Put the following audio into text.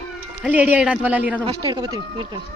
ಅಲ್ಲಿ ಎಡಿ ಎಡ ಅಂತವಲ್ಲ ಅಲ್ಲಿ ಇರೋದು. ಅಷ್ಟೇ ಹಿಡ್ಕೊಬತ್ತೀವಿ, ಹಿಡ್ಕೊಳ್ಳಿ.